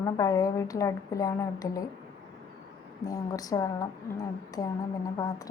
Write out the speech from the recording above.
പഴയ വീട്ടിലെ അടുപ്പിലാണ് ഇടൽ. ഞാൻ കുറച്ച് വെള്ളം എടുത്തതാണ്. പിന്നെ പാത്രം.